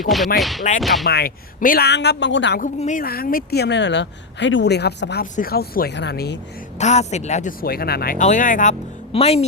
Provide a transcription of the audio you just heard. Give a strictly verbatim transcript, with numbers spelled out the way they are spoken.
ความไฟไหม้และกลับใหม่ ไม่ล้างครับ บางคนถามคือไม่ล้างไม่เตรียมเลยเหรอ ให้ดูเลยครับ สภาพซื้อเข้าสวยขนาดนี้ ถ้าเสร็จแล้วจะสวยขนาดไหน เอาง่ายๆครับ ไม่มี